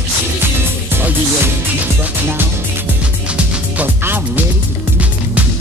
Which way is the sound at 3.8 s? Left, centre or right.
Right.